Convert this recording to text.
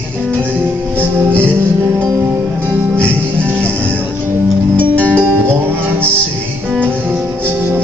Place, yeah, yeah. One safe place.